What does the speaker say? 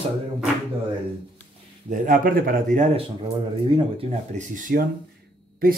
A ver un poquito del. Aparte, para tirar es un revólver divino porque tiene una precisión.